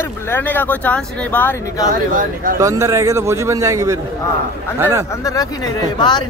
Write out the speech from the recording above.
लेने का कोई चांस नहीं, बाहर ही निकाल रहे। तो अंदर रह गए तो फौजी बन जाएंगे फिर। हाँ, अंदर रख ही नहीं रहे, बाहर ही।